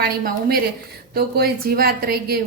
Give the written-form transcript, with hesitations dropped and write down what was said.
પાણીમાં ઉમેરે તો કોઈ જીવાત રહી ગઈ.